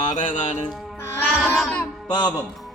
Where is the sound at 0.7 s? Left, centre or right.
Centre.